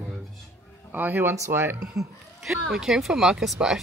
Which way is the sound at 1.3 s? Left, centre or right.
Right.